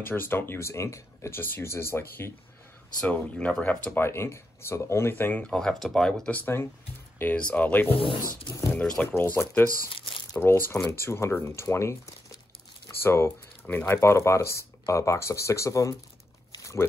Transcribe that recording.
Printers don't use ink. It just uses like heat. So you never have to buy ink. So the only thing I'll have to buy with this thing is label rolls. And there's like rolls like this. The rolls come in 220. So, I mean, I bought a box of 6 of them with